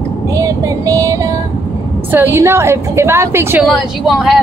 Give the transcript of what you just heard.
And banana. So you know, if I fix your lunch, you won't have